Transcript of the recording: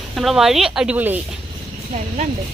നമ്മളെ വഴി അടിപൊളിയായി. വെള്ളമുണ്ട്.